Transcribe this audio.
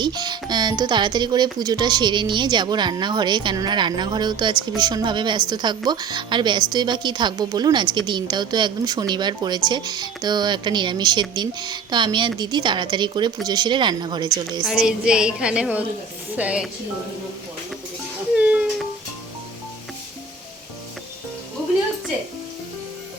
তো তাড়াতাড়ি করে পুজোটা সেরে নিয়ে যাব রান্নাঘরে, কেননা রান্নাঘরেও তো আজকে ভীষণভাবে ব্যস্ত থাকবো। আর ব্যস্তই বা কী থাকবো বলুন, আজকে দিনটাও তো একদম শনিবার পড়েছে, তো একটা নিরামিষের দিন। তো আমি আর দিদি তাড়াতাড়ি করে পুজো সেরে রান্নাঘরে চলে এসেছি। আর এই যে এইখানে হচ্ছে ঘুগনি হচ্ছে।